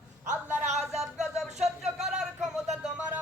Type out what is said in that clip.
আল্লাহর আযাব গজব সহ্য করার ক্ষমতা তোমার।